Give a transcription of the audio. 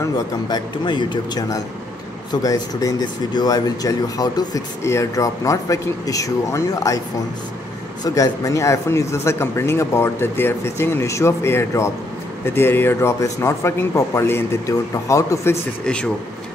Welcome back to my YouTube channel. So guys, today in this video I will tell you how to fix AirDrop not working issue on your iPhones. So guys, many iPhone users are complaining about that they are facing an issue of AirDrop, that their AirDrop is not working properly and they don't know how to fix this issue.